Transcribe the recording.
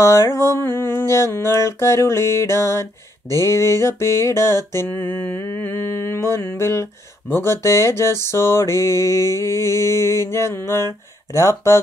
വാഴ്വും ഞങ്ങൾ കരുളിടാൻ ദൈവിക പീഠത്തിൻ മുൻപിൽ മുഖത്തേജസ്സോടി ഞങ്ങൾ രാപ്പ.